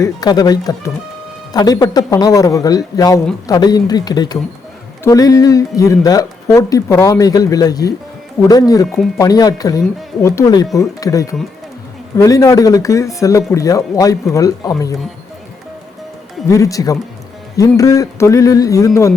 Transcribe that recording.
கதவை தட்டும். தடைப்பட்ட பணவரவுகள் யாவும் தடையின்றி கிடைக்கும். தொழிலில் இருந்த போட்டி பொறாமைகள் விலகி உடன் இருக்கும் பணியாட்களின் ஒத்துழைப்பு கிடைக்கும். வெளிநாடுகளுக்கு செல்லக்கூடிய வாய்ப்புகள் அமையும். விருச்சிகம். இன்று தொழிலில் இருந்து வந்த